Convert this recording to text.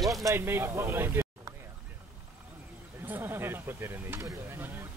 What made me? Yeah, just put that in there.